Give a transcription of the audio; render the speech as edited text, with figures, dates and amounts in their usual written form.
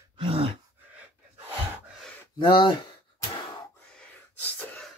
9.